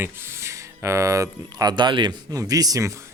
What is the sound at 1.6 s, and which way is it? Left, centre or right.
Speech, right.